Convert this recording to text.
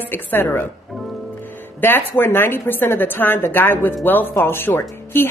Etc. That's where 90% of the time the guy with wealth falls short. He